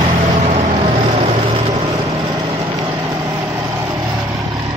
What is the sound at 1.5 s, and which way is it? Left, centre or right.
Vehicle, right.